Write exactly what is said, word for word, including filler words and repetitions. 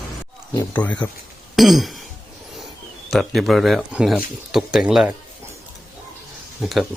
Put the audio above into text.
เรียบร้อยครับ ตัดเรียบร้อยแล้วนะครับ ตกแต่งราก นะครับ